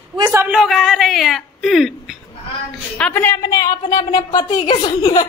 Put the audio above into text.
वे सब लोग आ रहे हैं अपने अपने पति के संग।